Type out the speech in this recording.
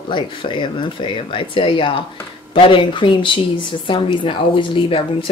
Like forever and forever. I tell y'all, butter and cream cheese, for some reason I always leave at room